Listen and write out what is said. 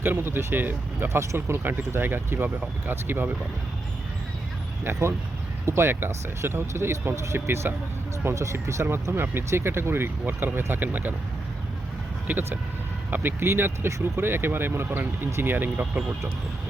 মতো দেশে বা ফার্স্ট ওয়ার্ল্ড কোনো কান্ট্রিতে জায়গা কীভাবে হবে, কাজ কীভাবে পাবে? এখন উপায় একটা আছে, সেটা হচ্ছে যে sponsorship visa. Sponsorship ভিসার মাধ্যমে আপনি যে ক্যাটাগরির ওয়ার্কার হয়ে থাকেন না কেন, ঠিক আছে, আপনি ক্লিনার থেকে শুরু করে একেবারে মনে করেন ইঞ্জিনিয়ারিং, ডক্টর পর্যন্ত।